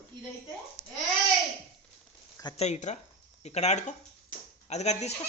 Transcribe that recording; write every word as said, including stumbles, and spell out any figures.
ఇదైతే ఏయ్ కత్త ఇట్రా, ఇక్కడ ఆడుకో. అది కత్తి తీసుకో.